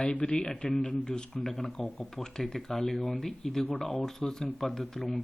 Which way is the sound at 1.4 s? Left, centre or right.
Centre.